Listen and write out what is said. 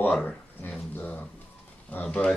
Water, and but I.